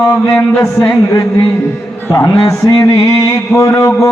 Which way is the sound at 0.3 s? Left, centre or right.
Left.